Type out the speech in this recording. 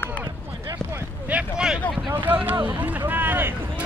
Halfway. Go, go, go.